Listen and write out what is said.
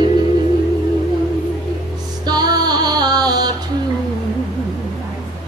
Start to.